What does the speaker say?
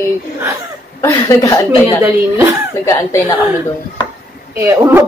Nag-aantay na. Minadali na. Nag-aantay na kami doon. Eh,